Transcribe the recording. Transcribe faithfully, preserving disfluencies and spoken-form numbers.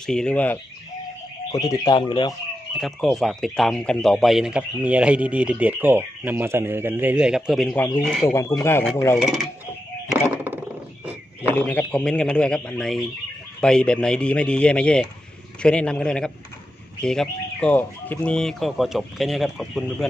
ซี หรือว่า คนที่ติดตามอยู่แล้วนะครับก็ฝากติดตามกันต่อไปนะครับมีอะไรดีๆเด็ดๆก็นำมาเสนอกันเรื่อยๆครับเพื่อเป็นความรู้เพื่อความคุ้มค่าของพวกเราครับ นะครับ อย่าลืมนะครับคอมเมนต์กันมาด้วยครับอันไหนใบแบบไหนดีไม่ดีแย่ไม่แย่ ช่วยแนะนำกันด้วยนะครับ โอเคครับก็คลิปนี้ก็ขอจบแค่นี้ครับขอบคุณเพื่อน